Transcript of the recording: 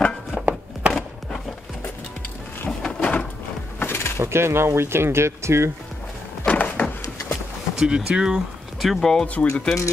Okay, now we can get to the two bolts with the 10